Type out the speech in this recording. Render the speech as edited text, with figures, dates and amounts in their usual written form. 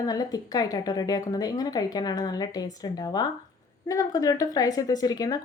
നല്ല തിക്കായിട്ടാട്ടോ റെഡിയാക്കുന്നത്. ഇങ്ങനെ കഴിക്കാനാണ് നല്ല ടേസ്റ്റ് ഉണ്ടാവുക. ഇനി നമുക്കിതിലോട്ട് ഫ്രൈ ചെയ്ത് വെച്ചിരിക്കുന്ന